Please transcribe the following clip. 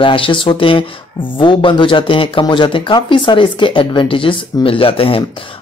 Rashes होते हैं वो बंद हो जाते हैं, कम हो जाते हैं। काफ़ी सारे इसके एडवांटेजेस मिल जाते हैं।